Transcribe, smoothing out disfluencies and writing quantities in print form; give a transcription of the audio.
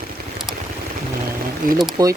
Ilog po.